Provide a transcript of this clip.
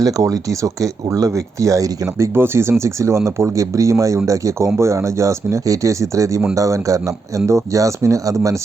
നല്ല ക്വാളിറ്റീസ് ഒക്കെ ഉള്ള വ്യക്തിയായിരിക്കണം. Big boss season 6-ൽ വന്നപ്പോൾ ഗബ്രിയുമായി ഉണ്ടാക്കിയ കോംബോയാണ് ജാസ്മിന് ഹേറ്റേഴ്സ് ഇത്രയധികം ഉണ്ടാകാൻ കാരണം. എന്തോ ജാസ്മിന് അത്.